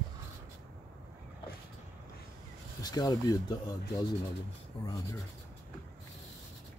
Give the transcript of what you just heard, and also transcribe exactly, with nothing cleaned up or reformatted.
There's gotta be a, do- a dozen of them around here.